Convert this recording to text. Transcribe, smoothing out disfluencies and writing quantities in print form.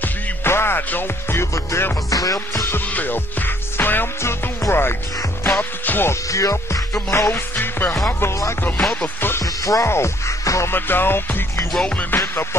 G-Ride, don't give a damn. I slam to the left, slam to the right, pop the trunk, yep. Them hoes see me hopping like a motherfucking frog. Coming down, Kiki rolling in the